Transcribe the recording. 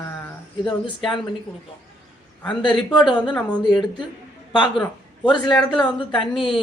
இதை வந்து ஸ்கேன் பண்ணி கொடுக்கும். அந்த ரிப்போர்ட்டை வந்து நம்ம வந்து எடுத்து பார்க்குறோம். ஒரு சில இடத்துல வந்து தண்ணி.